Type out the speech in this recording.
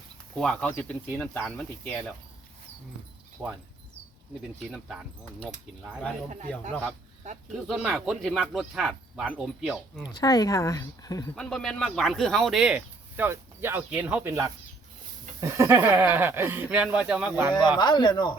ขั้วเขาจะเป็นสีน้ำตาลมันสิแก่แล้ว ขั้วนี่เป็นสีน้ำตาลโอ้นกกินหลาย หวานอมเปรี้ยวเนาะ ครับ คือส่วนมากคนที่มักรสชาติหวานอมเปรี้ยว ใช่ค่ะ มันบ่แม่นมักหวานคือเฮาเด้เจ้าอย่าเอาเกณฑ์เฮาเป็นหลัก แม่นบ่เจ้ามักหวานบ่ หวานเลยเนาะ